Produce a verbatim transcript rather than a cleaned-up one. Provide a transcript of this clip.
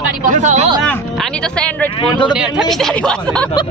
अगाडि बस्छ हो, हामी जस्तो एन्ड्रोइड फोन हुनेहरू चाहिँ पछाडि बस्छ।